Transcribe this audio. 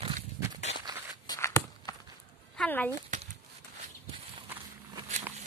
หันมาดิ